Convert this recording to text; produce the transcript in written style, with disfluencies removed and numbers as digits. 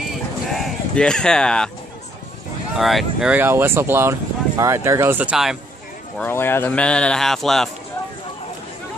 Yeah. All right, here we go, whistle blown. All right, there goes the time. We're only at a minute and a half left.